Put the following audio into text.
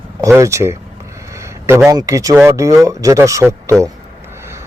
হয়েছে এবং কিছু অডিও যেটা সত্য।